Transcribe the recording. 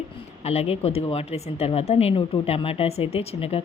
అలాగే కొద్దిగా వాటర్ వేసిన తర్వాత నేను 2 టమాటాస్ అయితే చిన్నగా